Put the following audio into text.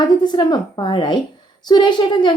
ആദ്യത്തെ ശ്രമം പാഴായി. സുരേഷ് ഏട്ടൻ.